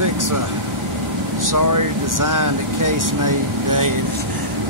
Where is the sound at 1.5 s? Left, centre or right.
Right.